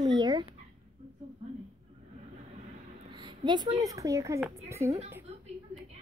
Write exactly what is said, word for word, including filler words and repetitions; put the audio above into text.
Clear. This one is clear because it's pink.